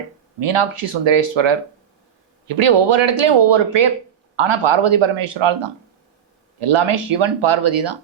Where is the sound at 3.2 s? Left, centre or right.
Right.